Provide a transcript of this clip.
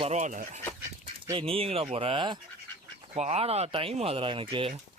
பரவாயில்ல. ஏய், நீ எங்கடா போகிற? வாடா, டைம் ஆகுதுடா எனக்கு.